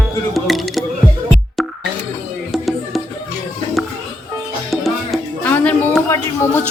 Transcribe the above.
আমাদের মোমো পার্টির মোমো।